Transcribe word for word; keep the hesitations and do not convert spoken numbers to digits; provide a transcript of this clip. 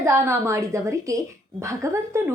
ದಾನ ಮಾಡಿದವರಿಗೆ ಭಗವಂತನು.